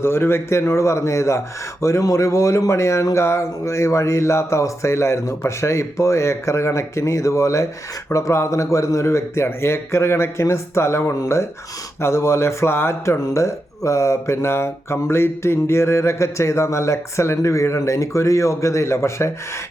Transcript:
ഒരു വ്യക്തി എന്നോട് പറഞ്ഞു, ഇതാ ഒരു മുറി പോലും പണിയാൻ വഴിയില്ലാത്ത അവസ്ഥയിലായിരുന്നു. പക്ഷേ ഇപ്പോൾ ഏക്കർ കണക്കിന് ഇതുപോലെ ഇവിടെ പ്രാർത്ഥനയ്ക്ക് വരുന്ന ഒരു വ്യക്തിയാണ്. ഏക്കർ കണക്കിന് സ്ഥലമുണ്ട്, അതുപോലെ ഫ്ലാറ്റുണ്ട്, പിന്നെ കംപ്ലീറ്റ് ഇൻറ്റീരിയറൊക്കെ ചെയ്ത നല്ല എക്സലൻറ്റ് വീടുണ്ട്. എനിക്കൊരു യോഗ്യതയില്ല, പക്ഷേ